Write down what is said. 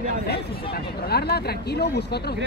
Intenta controlarla, tranquilo, busca otra opción.